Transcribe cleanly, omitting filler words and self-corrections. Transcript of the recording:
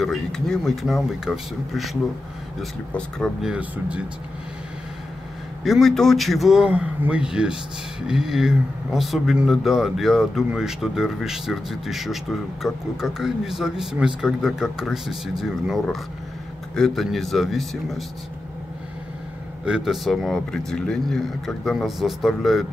И к ним, и к нам, и ко всем пришло, если поскромнее судить. И мы то, чего мы есть. И особенно, да, я думаю, что Дервиш сердит еще, что какая независимость, когда как крысы сидим в норах. Это независимость, это самоопределение, когда нас заставляют.